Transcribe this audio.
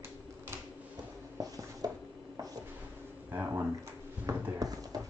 That one right there.